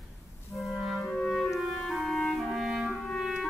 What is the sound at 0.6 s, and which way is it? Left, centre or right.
Clarinet, centre.